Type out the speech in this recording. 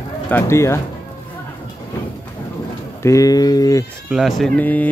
Tadi ya, di sebelah sini.